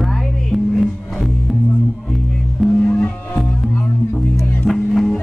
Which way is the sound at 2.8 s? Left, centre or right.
Left.